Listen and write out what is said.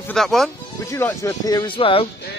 For that one, would you like to appear as well?